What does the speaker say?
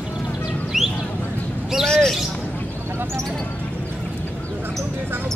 Boleh.